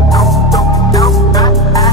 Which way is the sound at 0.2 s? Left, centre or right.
Centre.